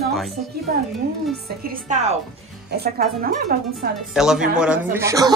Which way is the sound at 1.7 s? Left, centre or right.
Right.